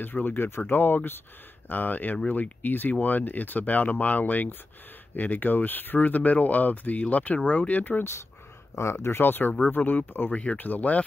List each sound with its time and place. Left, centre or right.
0.0 s speech: left
8.7 s speech: left
10.3 s speech: left